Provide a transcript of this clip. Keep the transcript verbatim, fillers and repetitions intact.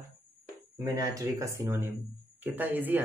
Mandatory का synonym. कितना easy है।